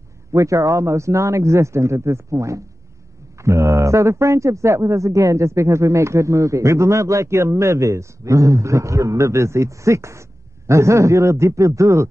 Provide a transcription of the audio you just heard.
which are almost non-existent at this point. So the French upset with us again just because we make good movies. We do not like your movies. We don't like your movies. It's 6. This is Gérard Depardieu.